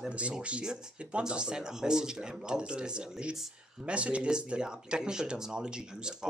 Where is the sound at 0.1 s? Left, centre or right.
Right.